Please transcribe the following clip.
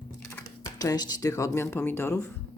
Część tych odmian pomidorów.